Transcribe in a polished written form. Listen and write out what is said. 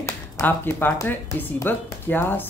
आपके पार्टनर इसी वक्त क्या